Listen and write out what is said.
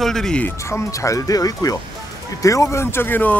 시설들이 참 잘 되어 있고요. 대로변 쪽에는